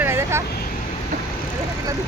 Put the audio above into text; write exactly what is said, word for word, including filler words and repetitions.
देखा, देखा कितना।